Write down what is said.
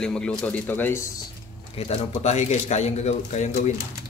Magluto dito guys. Kahit anong putahe guys, kayang gawin.